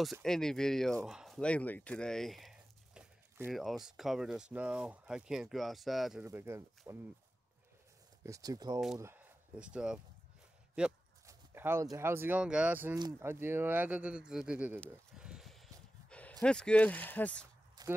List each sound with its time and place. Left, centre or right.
0.0 s speech: centre
6.2 s speech: centre
8.2 s speech: centre
14.8 s a sound: centre
16.1 s speech: centre
17.8 s a sound: centre